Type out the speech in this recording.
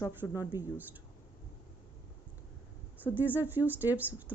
Drop should not be used. So these are few steps.